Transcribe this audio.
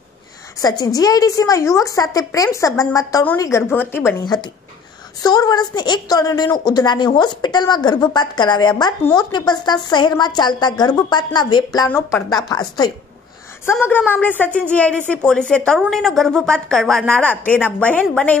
સચિન જીઆઈડીસીમાં યુવક સાથે પ્રેમ સંબંધમાં તરુણી ગર્ભવતી બની હતી. 16 વર્ષની એક તરુણીનું ઉધનાની હોસ્પિટલમાં ગર્ભપાત કરાવ્યા બાદ મોત નિપજતા શહેરમાં ચાલતા ગર્ભપાતના વેપલાનો પર્દાફાશ થયો. સમગ્ર મામલે સચિન જીઆઈડીસી પોલીસે તરુણીનો ગર્ભપાત કરવાનારા તેના બહેન બને.